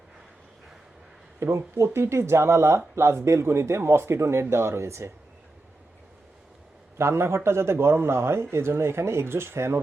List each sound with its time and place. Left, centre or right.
1.4 s speech: right
7.0 s speech: right